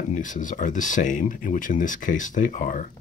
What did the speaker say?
Hypotenuses are the same, in which in this case they are.